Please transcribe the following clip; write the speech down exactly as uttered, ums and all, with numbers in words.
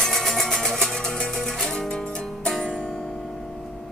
(no speech)